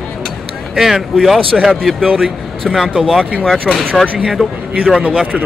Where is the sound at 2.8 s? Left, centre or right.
Centre.